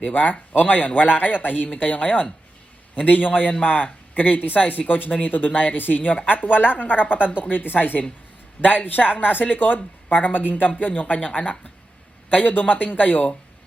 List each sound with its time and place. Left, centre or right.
0.0 s speech: left
1.7 s speech: left
12.3 s speech: left